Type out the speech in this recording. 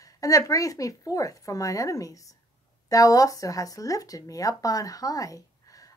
and that bringeth me forth from mine enemies. Thou also hast lifted me up on high.